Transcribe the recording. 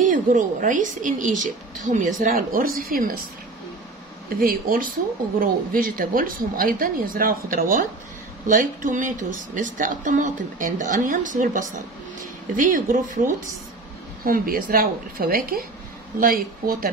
They grow rice in Egypt. هم يزرعوا الأرز في مصر. They also grow vegetables. هم أيضا يزرعوا خضروات like tomatoes مثل الطماطم and onions والبصل. They grow fruits. هم بيزرعوا الفواكه like water.